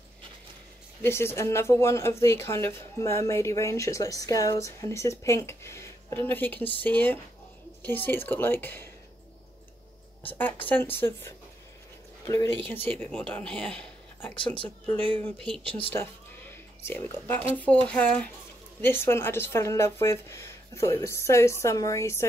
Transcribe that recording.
This is another one of the kind of mermaidy range. It's like scales, and this is pink. I don't know if you can see it. Can you see it's got like accents of blue in it? You can see it a bit more down here. Accents of blue and peach and stuff. So yeah, we got that one for her. This one I just fell in love with. I thought it was so summery, so